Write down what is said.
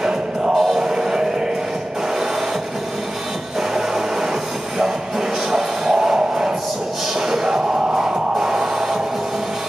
Não.